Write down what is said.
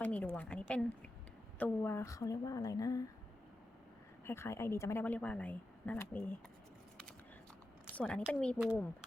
อยมีดวง อันนี้เป็น ตัวเขาเรียกว่าอะไรนะ คล้ายๆ ID จะไม่ได้ว่าเรียกว่าอะไร น่ารักดี ส่วนอันนี้เป็น V Boom.